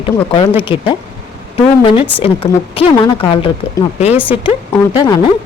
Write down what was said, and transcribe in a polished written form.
உங்கள் குழந்தைக்கிட்ட 2 மினிட்ஸ் எனக்கு முக்கியமான கால் இருக்குது, நான் பேசிட்டு உன்கிட்ட நான்.